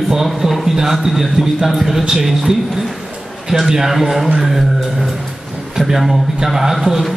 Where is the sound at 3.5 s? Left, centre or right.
Centre.